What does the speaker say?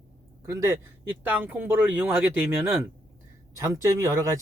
그런데 이 땅콩버를 이용하게 되면은 장점이 여러 가지.